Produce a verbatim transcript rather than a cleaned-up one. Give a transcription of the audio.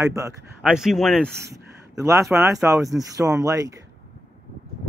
Book. I see one in, the last one I saw was in Storm Lake.